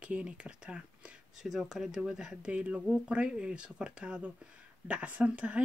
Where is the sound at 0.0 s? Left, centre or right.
Centre.